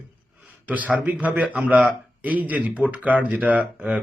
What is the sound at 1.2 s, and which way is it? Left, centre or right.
Speech, right.